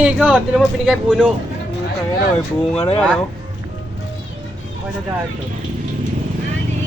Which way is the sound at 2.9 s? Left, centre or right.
Centre.